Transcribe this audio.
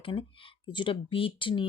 এখানে কিছুটা বিট নিয়ে।